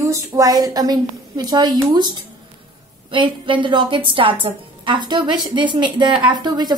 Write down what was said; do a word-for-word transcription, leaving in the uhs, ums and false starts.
Used while I mean which are used when, when the rocket starts up. After which this may, the after which the